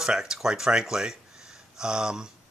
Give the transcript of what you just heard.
Perfect, quite frankly.